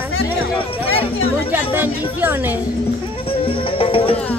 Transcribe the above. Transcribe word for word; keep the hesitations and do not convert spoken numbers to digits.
Muchas bendiciones.